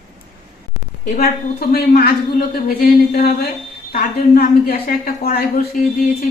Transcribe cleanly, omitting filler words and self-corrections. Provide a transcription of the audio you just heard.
এবার প্রথমে মাছগুলোকে ভেজে নিতে হবে। তার জন্য আমি গ্যাসে একটা কড়াই বসিয়ে দিয়েছি।